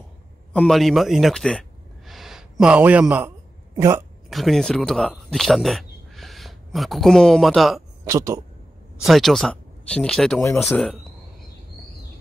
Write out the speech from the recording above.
あんまりいなくて、まあ、青山が確認することができたんで、まあ、ここもまたちょっと再調査しに行きたいと思います。